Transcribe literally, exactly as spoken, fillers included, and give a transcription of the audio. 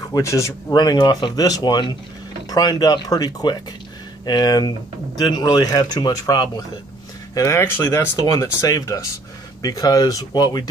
Which is running off of this one, primed up pretty quick and didn't really have too much problem with it. And actually, that's the one that saved us, because what we